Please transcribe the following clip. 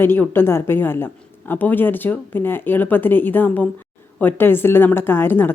എനിക്ക് ഒട്ടും താല്പര്യമല്ല. അപ്പോൾ വിചാരിച്ചു പിന്നെ എളുപ്പത്തിന് ഇതാകുമ്പം ഒറ്റ വിസിലിൽ നമ്മുടെ കാര്യം നടക്കും.